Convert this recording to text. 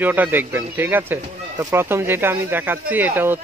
ভিডিওটা দেখবেন, ঠিক আছে? তো প্রথম যেটা আমি দেখাচ্ছি এটা।